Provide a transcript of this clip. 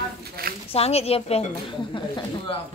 Sangit ya ben.